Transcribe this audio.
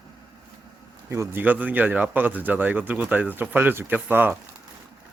이거 네가 드는 게 아니라 아빠가 들잖아. 이거 들고 다니다 쪽팔려 죽겠어.